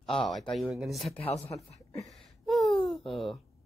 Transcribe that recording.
Oh, I thought you were gonna set the house on fire. Oh.